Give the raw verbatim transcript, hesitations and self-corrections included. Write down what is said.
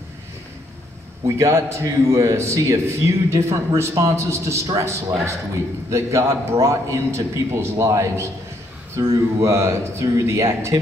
We got to uh, see a few different responses to stress last week that God brought into people's lives through, uh, through the activity.